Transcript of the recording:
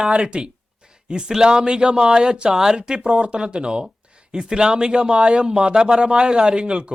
Charity, ഇസ്ലാമികമായ charity പ്രവർത്തനത്തിനോ ഇസ്ലാമികമായ മതപരമായ കാര്യങ്ങൾക്കോ.